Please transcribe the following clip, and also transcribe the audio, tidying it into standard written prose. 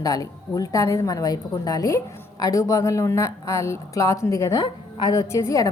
ఉండాలి. ఉల్టా అనేది మన వైపుకు ఉండాలి. అడుగు భాగంలో ఉన్న క్లాత్ ఉంది కదా, అది వచ్చేసి.